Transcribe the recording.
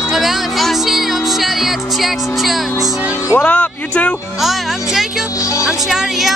I'm Alan Henderson, and I'm shouting out to Jackson Jones. What up, you two? Hi, I'm Jacob. I'm shouting out.